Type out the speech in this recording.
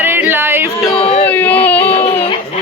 Life to you.